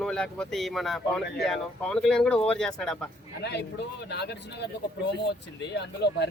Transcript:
లేకపోతే ఈ మన పవన్ కళ్యాణ్ కూడా ఓవర్ చేస్తున్నాడు అబ్బా. అన్న, ఇప్పుడు నాగార్జున గారిది ఒక ప్రోమో వచ్చింది, అందులో.